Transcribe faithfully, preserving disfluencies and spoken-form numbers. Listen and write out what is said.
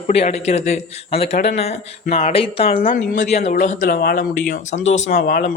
எப்படி அடைக்கிறது? அந்த கடனை நான் அடைத்தால்தான் நிம்மதியாக அந்த உலகத்தில் வாழ முடியும், சந்தோஷமாக வாழ முடியும்.